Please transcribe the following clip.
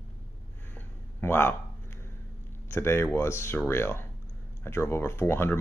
Wow. Today was surreal. I drove over 400